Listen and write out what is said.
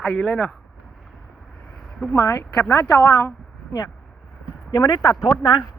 เลยเนาะ ลูกไม้แคปหน้าจอเอาเนี่ย ยังไม่ได้ตัดทดนะ